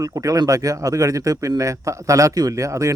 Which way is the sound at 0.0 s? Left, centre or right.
Right.